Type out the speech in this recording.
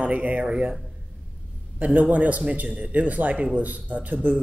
Area, but no one else mentioned it. It was like it was a taboo.